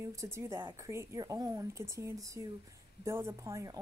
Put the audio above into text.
To do that. Create your own, continue to build upon your